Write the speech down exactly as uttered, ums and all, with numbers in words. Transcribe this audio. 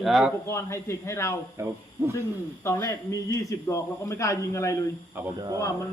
อุปกรณ์ไฮเทคให้เรา ครับ ซึ่งตอนแรกมี ยี่สิบ ดอกเราก็ไม่กล้ายิงอะไรเลย ครับผม เพราะว่ามัน